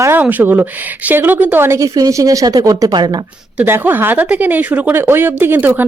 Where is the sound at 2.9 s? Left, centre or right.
Right.